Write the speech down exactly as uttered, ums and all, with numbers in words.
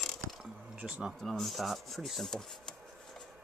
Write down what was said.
Just nothing on the top. Pretty simple.